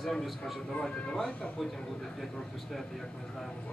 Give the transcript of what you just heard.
Землю скаже: "Давайте, давайте", а потім буде 5 років стояти, як ми знаємо.